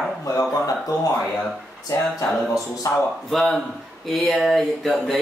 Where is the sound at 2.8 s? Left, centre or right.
Left.